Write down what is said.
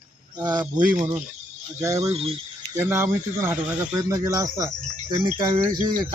भोई म्हणून, जयाबाई भोई यांना आम्ही तिथून हटवण्याचा प्रयत्न केला असता त्यांनी त्यावेळेसही.